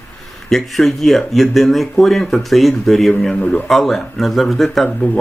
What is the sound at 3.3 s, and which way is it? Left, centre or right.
Speech, left.